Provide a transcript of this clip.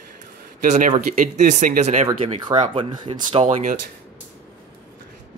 This thing doesn't ever give me crap when installing it.